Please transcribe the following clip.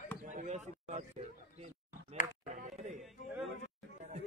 कोई ऐसी बात है। मैं।